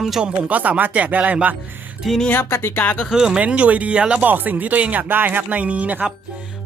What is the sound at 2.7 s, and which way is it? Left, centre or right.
Speech, left.